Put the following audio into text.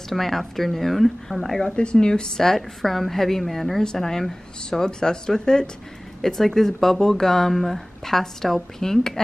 To my afternoon. I got this new set from Heavy Manners and I am so obsessed with it. It's like this bubblegum pastel pink.